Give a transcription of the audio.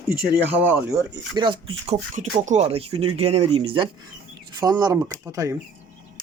İçeriye hava alıyor. Biraz kötü koku vardı. 2 gündür ilgilenemediğimizden. Fanlarımı kapatayım.